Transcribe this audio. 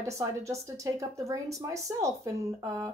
I decided just to take up the reins myself and